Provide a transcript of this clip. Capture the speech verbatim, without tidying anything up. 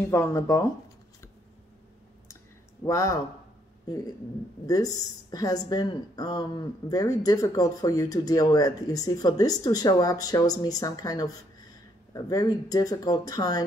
Vulnerable. Wow. This has been um, very difficult for you to deal with. You see, for this to show up shows me some kind of a very difficult time.